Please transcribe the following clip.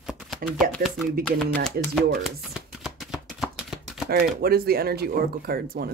and get this new beginning that is yours. All right, what is the energy oracle cards want to